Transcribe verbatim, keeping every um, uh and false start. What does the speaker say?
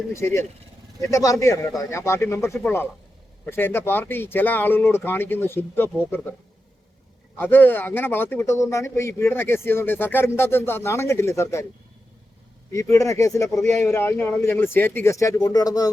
ശരിയല്ല. എന്റെ പാർട്ടിയാണ് കേട്ടോ, ഞാൻ പാർട്ടി മെമ്പർഷിപ്പ് ഉള്ള ആളാണ്. പക്ഷേ എന്റെ പാർട്ടി ചില ആളുകളോട് കാണിക്കുന്ന ശുദ്ധ പോക്കൃത്തം അത് അങ്ങനെ വളർത്തി വിട്ടതുകൊണ്ടാണ് ഇപ്പോൾ ഈ പീഡന കേസ് ചെയ്യുന്നുണ്ട്. സർക്കാർ മിണ്ടാത്ത എന്താ? നാണം കെട്ടില്ലേ സർക്കാർ? ഈ പീഡന കേസിലെ പ്രതിയായ ഒരാളിനാണല്ലോ ഞങ്ങൾ സ്റ്റേറ്റ് ഗസ്റ്റായിട്ട് കൊണ്ടു നടന്നത്.